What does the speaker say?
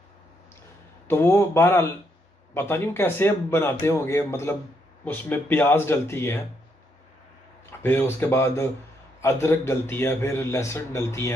तो वो बहरहाल पता नहीं वो कैसे बनाते होंगे, मतलब उसमें प्याज डलती है, फिर उसके बाद अदरक डलती है, फिर लहसुन डलती है।